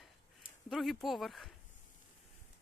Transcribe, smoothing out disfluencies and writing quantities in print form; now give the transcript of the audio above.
Другий поверх.